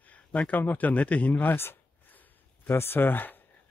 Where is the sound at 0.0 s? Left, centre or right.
Left.